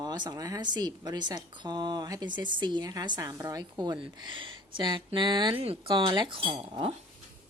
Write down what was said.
250 บริษัทคอให้เป็นเซต C นะคะ 300 คน จากนั้นกและขอ